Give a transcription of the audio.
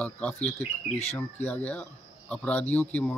काफ़ी अधिक परिश्रम किया गया। अपराधियों की।